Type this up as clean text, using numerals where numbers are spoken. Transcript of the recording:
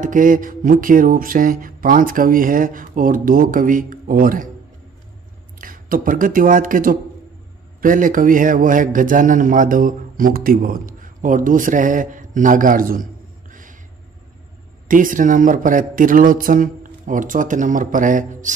के मुख्य रूप से 5 कवि है और 2 कवि और है। तो प्रगतिवाद के जो पहले कवि है वो है गजानन माधव मुक्तिबोध और दूसरे है नागार्जुन, तीसरे नंबर पर है त्रिलोचन और चौथे नंबर पर है